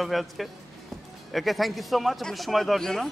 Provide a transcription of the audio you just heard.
হবে আজকে। Okay, thank you so much আপনার সময় দেওয়ার জন্য।